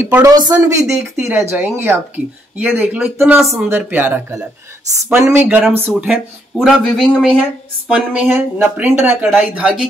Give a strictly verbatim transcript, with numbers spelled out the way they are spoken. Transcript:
पड़ोसन भी देखती रह जाएंगी आपकी। ये देख लो, इतना सुंदर प्यारा कलर, स्पन में गरम सूट है, पूरा विविंग में है, स्पन में है, न प्रिंट न कढ़ाई, धागे।